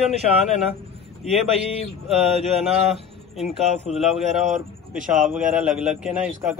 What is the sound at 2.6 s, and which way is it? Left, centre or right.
A man's voice, centre.